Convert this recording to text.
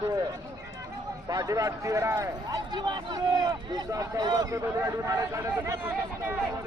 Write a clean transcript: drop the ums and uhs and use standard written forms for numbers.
पाठीमाग 13 आहे. दुसरा 14 बैलगाडी मालक.